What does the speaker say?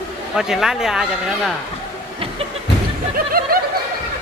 Ua tsis laib li cov me no na.